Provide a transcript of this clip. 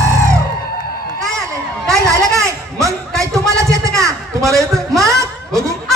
काय आलं? काय झालं काय? मग? काय तुम्हालाच येतं का? तुम्हाला येत? मग? बघू.